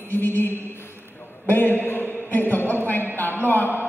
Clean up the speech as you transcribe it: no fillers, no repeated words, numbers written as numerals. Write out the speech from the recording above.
DVD. B. Hệ thống âm thanh 8 loa.